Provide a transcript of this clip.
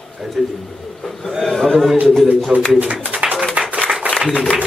Ai te ding. All the way the village helping.